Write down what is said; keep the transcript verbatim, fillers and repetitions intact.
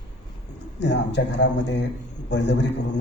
आमच्या घरामध्ये बळजबरी करून.